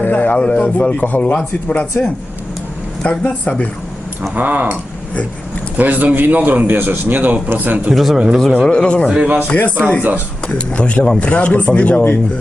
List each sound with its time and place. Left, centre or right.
0.0 s a man's voice: left
0.3 s a man's voice: left
2.0 s speech: left
3.0 s a man's voice: left
4.4 s a man's voice: right
7.9 s speech: centre
8.6 s a man's voice: centre
9.1 s a man's voice: right
9.5 s a man's voice: left